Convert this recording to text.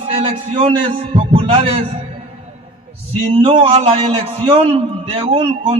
Elecciones populares, sino a la elección de un